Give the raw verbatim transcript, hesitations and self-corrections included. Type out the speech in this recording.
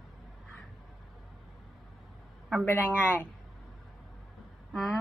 มันเป็นยังไง อืม